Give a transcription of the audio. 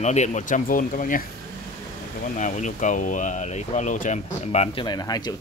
Nó điện 100V các bác nhé. Các bác nào có nhu cầu lấy các bác lô cho em bán chiếc này là 2,4 triệu.